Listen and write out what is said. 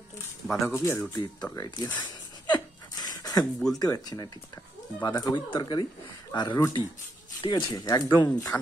বাঁধাকপি আর রুটির তরকারি, ঠিক আছে, বলতে পারছি না ঠিকঠাক। বাঁধাকপির তরকারি আর রুটি, ঠিক আছে, একদম।